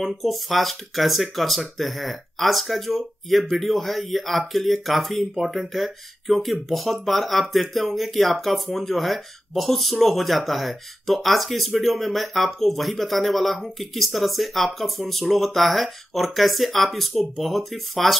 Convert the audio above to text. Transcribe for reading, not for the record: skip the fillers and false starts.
Phone को fast कैसे कर सकते हैं। आज का जो ये वीडियो है ये आपके लिए काफी इंपॉर्टेंट है, क्योंकि बहुत बार आप देखते होंगे कि आपका फोन जो है बहुत स्लो हो जाता है। तो आज के इस वीडियो में मैं आपको वही बताने वाला हूं कि किस तरह से आपका फोन स्लो होता है और कैसे आप इसको बहुत ही फास्ट।